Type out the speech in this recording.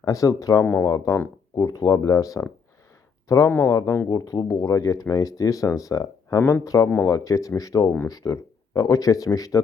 Əsl travmalardan qurtula bilərsən. Travmalardan qurtulub uğura getmək istəyirsənsə, həmin travmalar keçmişdə olmuşdur və o keçmişdə.